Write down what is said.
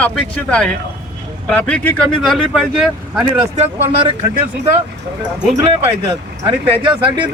अपेक्षित आहे. ट्रॅफिकही कमी झाली पाहिजे आणि रस्त्यात पडणारे खड्डे सुद्धा बुजले पाहिजेत आणि त्याच्यासाठी.